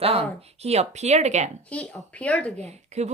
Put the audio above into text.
He appeared again. He appeared again.